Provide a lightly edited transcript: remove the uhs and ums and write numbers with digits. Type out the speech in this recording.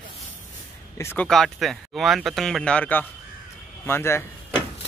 इसको काटते हैं। भगवान पतंग भंडार का मांझा है।